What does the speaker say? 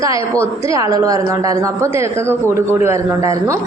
ആയപ്പോൾ ഒത്തിരി ആളുകൾ വരുന്നുണ്ടായിരുന്നു. അപ്പോൾ തിരക്കൊക്കെ കൂടി കൂടി വരുന്നുണ്ടായിരുന്നു.